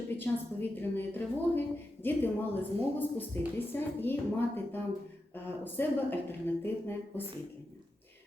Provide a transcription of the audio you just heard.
Під час повітряної тривоги діти мали змогу спуститися і мати там у себе альтернативне освітлення.